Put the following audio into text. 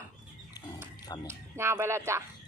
ตอนนี้ ยาวไปแล้วจ้ะ